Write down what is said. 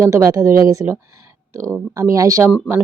ব্যথা ধরে গেছিলো। তো আমি আইসা মানুষ।